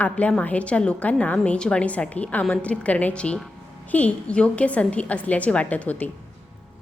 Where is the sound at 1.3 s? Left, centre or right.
Left.